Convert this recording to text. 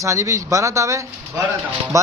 सानी भी 12 तावे। 12 तावा।